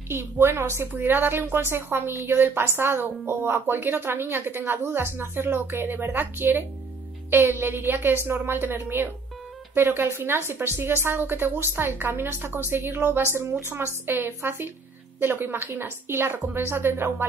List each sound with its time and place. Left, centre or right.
0.1 s a woman's voice: right